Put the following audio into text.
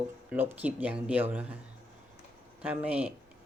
ลบคลิปอย่างเดียวนะคะ ถ้าไม่